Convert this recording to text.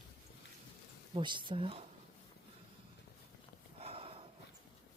멋있어요.